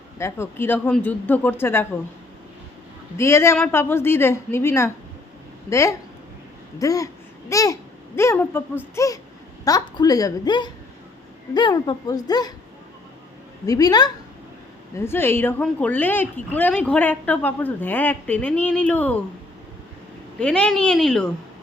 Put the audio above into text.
দেখো কীরকম যুদ্ধ করছে দেখো। দিয়ে দে আমার পাপোশ, দিয়ে দে, নিবি না? দে দে দে দে আমার পাপোশ দে, দাঁত খুলে যাবে, দে দে আমার পাপোশ দে, দিবি না? দেখছো এইরকম করলে কি করে আমি ঘরে একটাও পাপোশ, দেখ টেনে নিয়ে নিল, টেনে নিয়ে নিল।